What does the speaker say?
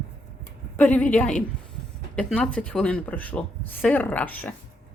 Перевіряємо. 15 хвилин пройшло. Сир раше.